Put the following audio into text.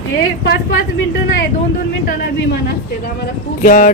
हे 5-5 मिनिटं नाही, 2-2 मिनिटाला विमान असते. आम्हाला खूप.